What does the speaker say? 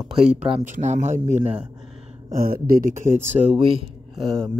25ឆ្នាំហើយមាន dedicate service។